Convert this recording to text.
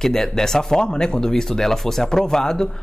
Que dessa forma, né, quando o visto dela fosse aprovado,